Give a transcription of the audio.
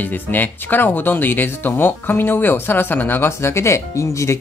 ですね。力をほとんど入れずとも、紙の上をサラサラ流すだけで印字で